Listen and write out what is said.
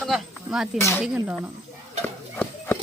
மாற்றி மாற்றி கிண்டணும்.